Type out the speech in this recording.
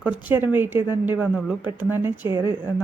കുറച്ച് നേരം വെയിറ്റ് ചെയ്തേ വന്നുള്ളൂ. പെട്ടെന്ന് തന്നെ ചെയർ.